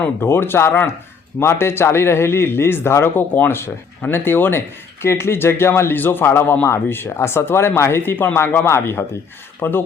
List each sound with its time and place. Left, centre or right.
0.2 s a man's voice: left
8.1 s a man's voice: left